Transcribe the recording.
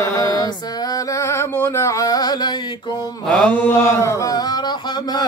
سلام عليكم الله ورحمة.